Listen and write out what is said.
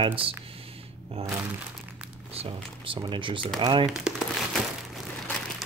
So someone injures their eye.